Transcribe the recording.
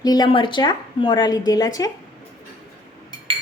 લીલા મરચાં મોરા લીધેલા છે.